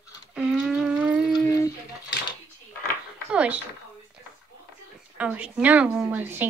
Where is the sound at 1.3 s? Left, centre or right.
Centre.